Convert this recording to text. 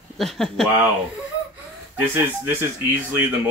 Wow. This is easily the most.